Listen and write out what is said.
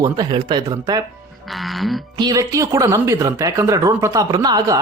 ಅಂತ ಹೇಳ್ತಾ ಇದ್ರಂತೆ. ಈ ವ್ಯಕ್ತಿಯು ಕೂಡ ನಂಬಿದ್ರಂತೆ. ಯಾಕಂದ್ರೆ ಡ್ರೋನ್ ಪ್ರತಾಪ್ರನ್ನ ಆಗ